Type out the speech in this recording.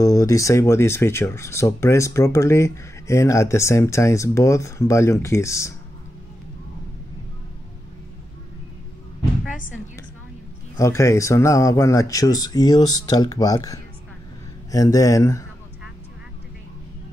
Disable this feature. So press properly and at the same time both volume keys. Press and use volume keys. Okay, so now I'm gonna choose use TalkBack and then double tap to activate.